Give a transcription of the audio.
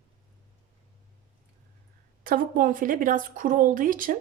Tavuk bonfile biraz kuru olduğu için.